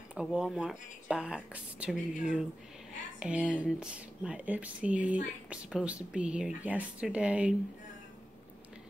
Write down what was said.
A Walmart box to review, and my Ipsy supposed to be here yesterday.